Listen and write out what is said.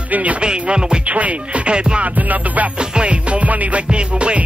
In your vein, runaway train. Headlines, another rapper slain. More money like Damon Wayne.